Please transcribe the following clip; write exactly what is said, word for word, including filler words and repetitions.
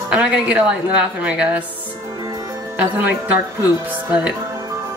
I'm not gonna get a light in the bathroom, I guess. Nothing like dark poops, but.